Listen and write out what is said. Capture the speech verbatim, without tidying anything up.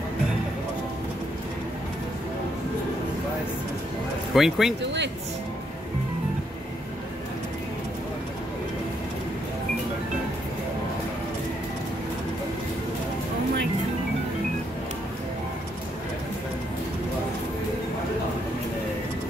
Queen, queen. Do it. Oh my God.